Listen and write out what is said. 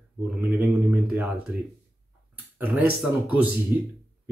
Boh, non me ne vengono in mente altri, restano così.